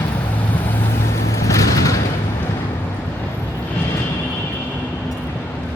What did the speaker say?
(no speech)